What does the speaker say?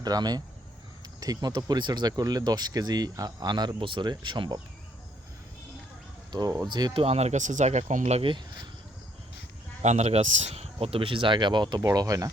ড্রামে ঠিকমতো পরিচর্যা করলে 10 কেজি আনার বছরে সম্ভব। তো যেহেতু আনার গাছে জায়গা কম লাগে, আনার গাছ অত বেশি জায়গা বা অত বড় হয় না।